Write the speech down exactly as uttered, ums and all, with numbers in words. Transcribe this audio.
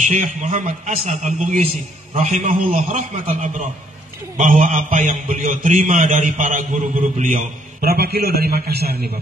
Syekh Muhammad As'ad Al-Bugisi rahimahullah rahmatan abrar, bahwa apa yang beliau terima dari para guru-guru beliau. Berapa kilo dari Makassar nih, Bapak?